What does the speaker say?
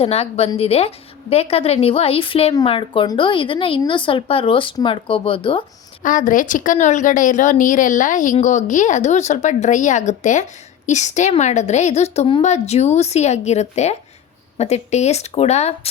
ಚೆನ್ನಾಗಿ ಬಂದಿದೆ. ಬೇಕಾದರೆ ನೀವು ಹೈ ಫ್ಲೇಮ್ ಮಾಡಿಕೊಂಡು ಇದನ್ನು ಇನ್ನೂ ಸ್ವಲ್ಪ ರೋಸ್ಟ್ ಮಾಡ್ಕೋಬೋದು. ಆದರೆ ಚಿಕನ್ ಒಳಗಡೆ ಇರೋ ನೀರೆಲ್ಲ ಹಿಂಗೋಗಿ ಅದು ಸ್ವಲ್ಪ ಡ್ರೈ ಆಗುತ್ತೆ. ಇಷ್ಟೇ ಮಾಡಿದ್ರೆ ಇದು ತುಂಬ ಜ್ಯೂಸಿಯಾಗಿರುತ್ತೆ ಮತ್ತು ಟೇಸ್ಟ್ ಕೂಡ.